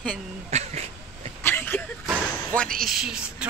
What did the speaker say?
What is she